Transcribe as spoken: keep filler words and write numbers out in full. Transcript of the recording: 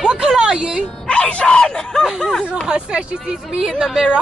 What colour are you? Asian! I swear she sees me in the mirror.